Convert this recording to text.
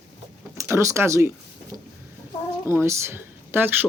Розказую. Ось. Так що.